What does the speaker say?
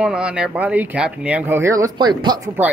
Going on, everybody? Captain Namco here. Let's play Putt for Price.